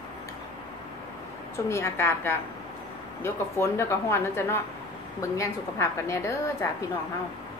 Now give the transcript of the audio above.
ช่วงนี้อากาศกะ เดี๋ยวก็ฝน เดี๋ยวก็ร้อนนะจ๊ะเนาะ เบิ่งแยงสุขภาพกันแน่เด้อจ้ะพี่น้องเฮา